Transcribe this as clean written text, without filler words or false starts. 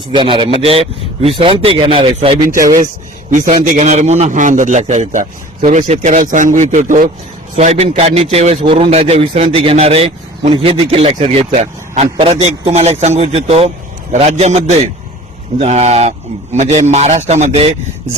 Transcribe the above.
देणार आहे, म्हणजे विश्रांती घेणार आहे. सोयाबीनच्या वेळेस विश्रांती घेणार आहे म्हणून हा अंदाज लक्षात घ्यायचा. सर्व शेतकऱ्याला सांगू इच्छितो, सोयाबीन काढणीच्या वेळेस वरुण राजा विश्रांती घेणार आहे म्हणून हे देखील लक्षात घ्यायचं. आणि परत एक तुम्हाला एक सांगू इच्छितो, राज्यामध्ये म्हणजे महाराष्ट्रामध्ये.